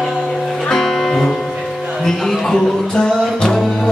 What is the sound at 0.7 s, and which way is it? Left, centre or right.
Music, centre.